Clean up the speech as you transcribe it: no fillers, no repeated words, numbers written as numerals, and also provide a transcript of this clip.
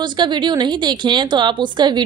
रोज का वीडियो नहीं देखे हैं तो आप उसका।